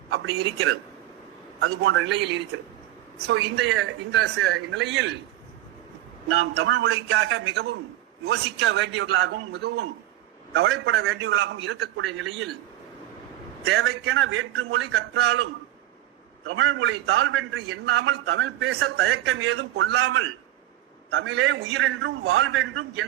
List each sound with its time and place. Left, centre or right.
1.6 s a man's voice: right
6.3 s a man's voice: right
10.5 s a man's voice: right
13.7 s a man's voice: right
16.5 s a man's voice: right